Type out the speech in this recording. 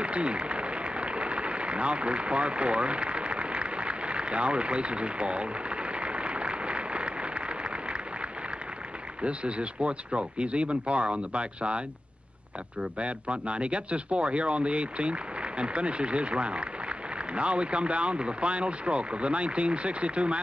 18. An outward par 4. Dow replaces his ball. This is his fourth stroke. He's even par on the backside after a bad front nine. He gets his four here on the 18th and finishes his round. Now we come down to the final stroke of the 1962 Masters.